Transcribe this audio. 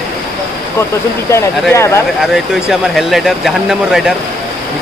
কতচোন পিটাই নাই। আৰু এইটো হৈছে আমাৰ হেল ৰাইডাৰ, জাহান্নামৰ ৰাইডাৰ।